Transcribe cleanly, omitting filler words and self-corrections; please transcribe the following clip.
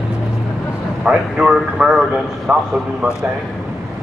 All right, newer Camaro against not so new Mustang.